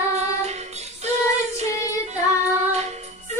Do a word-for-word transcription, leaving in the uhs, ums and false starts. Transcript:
स्वच्छता।